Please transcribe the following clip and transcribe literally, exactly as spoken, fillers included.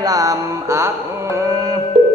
Làm ác.